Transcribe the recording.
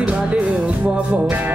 Mande fɔ fɔ.